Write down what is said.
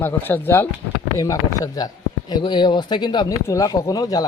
মাকড়সার জাল, এই মাকড়সার জাল, এই অবস্থায় কিন্তু আপনি চুলা কখনো জ্বালাবেন।